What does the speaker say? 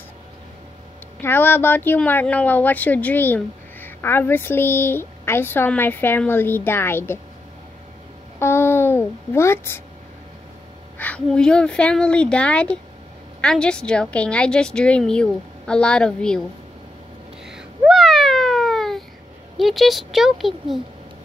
How about you, Mark Noah? What's your dream? Obviously, I saw my family died. Oh, what? Your family died? I'm just joking. I just dream you. A lot of you. Wow! You're just joking me.